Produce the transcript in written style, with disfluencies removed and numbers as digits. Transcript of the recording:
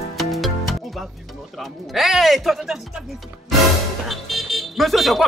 On va vivre notre amour. Hey, toi, toi, toi, toi. Monsieur, c'est quoi?